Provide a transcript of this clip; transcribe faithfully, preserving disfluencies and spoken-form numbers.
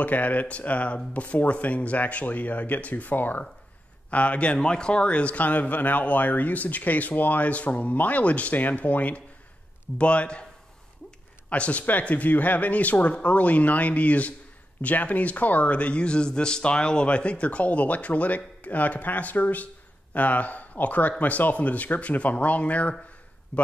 Look at it uh, before things actually uh, get too far. Uh, again, my car is kind of an outlier usage case wise from a mileage standpoint, but I suspect if you have any sort of early nineties Japanese car that uses this style of, I think they're called electrolytic uh, capacitors. Uh, I'll correct myself in the description if I'm wrong there.